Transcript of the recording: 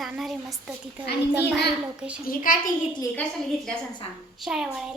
जाणार आहे मस्त तिथं. एकदम आणि मी भारी ना लोकेशन. ही काठी घेतली, कशाला घेतली असं सांग. शाळा वळायला.